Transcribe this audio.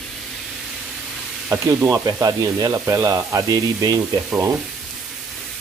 Aqui eu dou uma apertadinha nela para ela aderir bem o teflon.